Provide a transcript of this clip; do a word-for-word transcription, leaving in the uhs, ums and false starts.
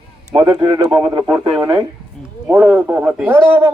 మొదటి రెండు బహుమతులు పూర్తయి ఉన్నాయి. మూడవ బహుమతి. మూడవ.